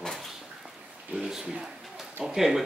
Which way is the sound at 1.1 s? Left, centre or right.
Centre.